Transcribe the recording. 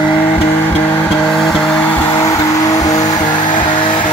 (no speech)